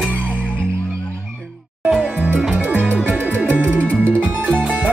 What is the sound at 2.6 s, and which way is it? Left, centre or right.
Music, right.